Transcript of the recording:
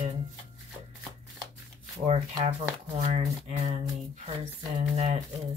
For Capricorn and the person that is